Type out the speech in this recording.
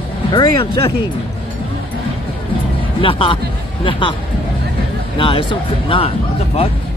Hurry, I'm chugging. Nah, nah. Nah, there's some, nah, what the fuck?